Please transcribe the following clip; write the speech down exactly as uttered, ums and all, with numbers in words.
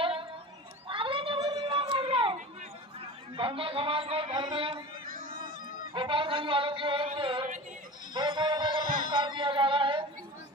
गंगा समाज को घर में गोपालगंज वालों की ओर से दो सौ रुपए का पुरस्कार दिया जा रहा है।